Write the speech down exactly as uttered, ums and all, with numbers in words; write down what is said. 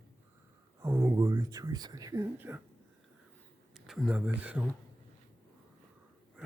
A u góry Trójca Święta. Tu nawet są.